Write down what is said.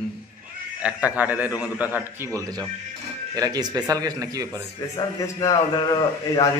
একটা খাট, এদের রুমে দুটো খাট, কি বলতে চাও? এরা কি স্পেশাল গেস্ট না কি ব্যাপার? স্পেশাল গেস্ট না, ওদের এই আজ।